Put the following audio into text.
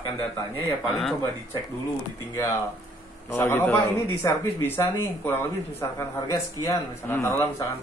Datanya ya paling coba dicek dulu, ditinggal. Misalkan, gitu. Oh Pak, ini di servis bisa nih, kurang lebih misalkan harga sekian, misalkan taruhlah misalkan.